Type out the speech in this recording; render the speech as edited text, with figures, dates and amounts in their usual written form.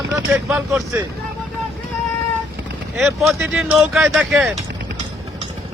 আমরা দেখভাল করছি। এ প্রতিটি নৌকায় দেখেন।